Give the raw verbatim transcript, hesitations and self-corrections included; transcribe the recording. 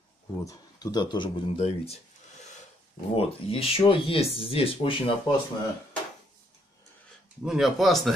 Вот, туда тоже будем давить. Вот. Еще есть здесь очень опасная, ну не опасная,